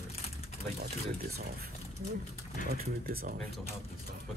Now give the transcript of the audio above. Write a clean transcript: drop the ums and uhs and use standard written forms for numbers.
Like about to rip this off. About to rip this off. Mental health and stuff. But